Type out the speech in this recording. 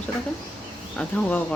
Sadaka. Thang.